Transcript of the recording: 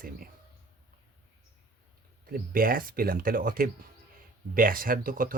Semi. তাহলে ব্যাস পেলাম, তাহলে অতএব ব্যাসার্ধ কত?